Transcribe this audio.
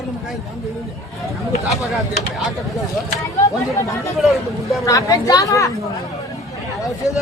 ನಮ್ಗೆ ತಾಪಾಗತ್ತೆ. ಯಾಕಂದ್ರೆ ಒಂದಿಟ್ಟು ಮಂದಿ ಬಿಡೋರು.